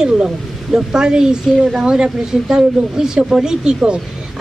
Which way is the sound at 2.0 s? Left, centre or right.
Centre.